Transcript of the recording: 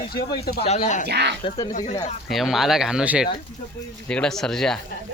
हे मालक हानू शेठ, तिकडं सर्जा.